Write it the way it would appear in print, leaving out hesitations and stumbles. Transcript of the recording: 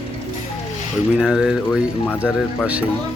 ওই মিনারের ওই মাজারের পাশেই।